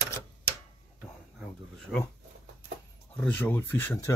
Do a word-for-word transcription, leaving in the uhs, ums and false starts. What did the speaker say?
نعاودو نرجعوه نرجعو ال fiche نتاعو.